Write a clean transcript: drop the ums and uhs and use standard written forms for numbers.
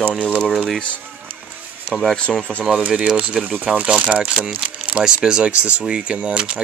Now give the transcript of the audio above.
Showing you a little release. Come back soon for some other videos. Gonna do countdown packs and my Spizikes this week, and then I